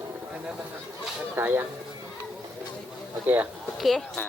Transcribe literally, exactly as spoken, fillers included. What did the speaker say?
ถ่ายยัง โอเคอ่ะ โอเค อ่า